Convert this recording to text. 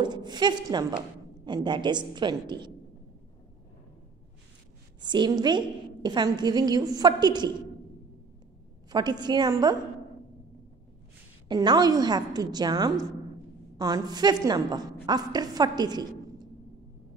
Fifth number, and that is 20. Same way, if I am giving you 43 number, and now you have to jump on fifth number after 43.